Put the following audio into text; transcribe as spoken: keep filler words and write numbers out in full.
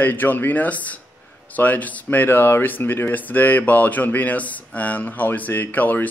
Hey, John Venus. So I just made a recent video yesterday about John Venus and how is he calorie.